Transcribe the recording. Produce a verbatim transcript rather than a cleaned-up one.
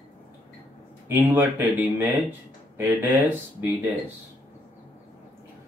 Inverted image A dash B dash.